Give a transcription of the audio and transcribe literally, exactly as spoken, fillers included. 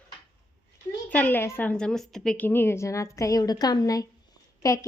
चाललंय असं आमचं मस्तपैकी नियोजन. आज काय एवढं काम नाही. पॅकिंग.